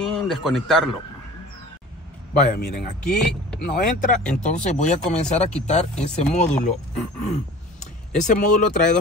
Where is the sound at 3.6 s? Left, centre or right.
Centre.